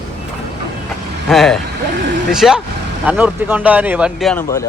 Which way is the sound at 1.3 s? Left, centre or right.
Centre.